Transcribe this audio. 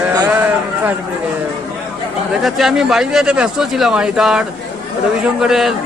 দেখাচ্ছি, আমি বাড়িতে একটা ব্যস্ত ছিলাম, আর তার রবিশঙ্করের।